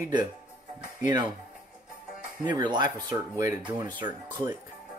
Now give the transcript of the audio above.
Need to, you know, live your life a certain way to join a certain clique.